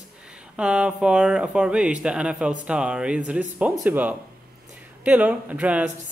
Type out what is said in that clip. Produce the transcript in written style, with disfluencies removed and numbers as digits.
for which the NFL star is responsible. Taylor addressed